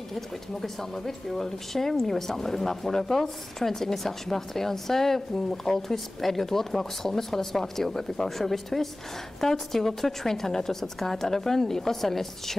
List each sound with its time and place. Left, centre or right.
0.1 s speech: centre